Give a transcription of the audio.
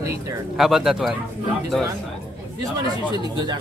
Later. How about that one? This one? This one is usually good.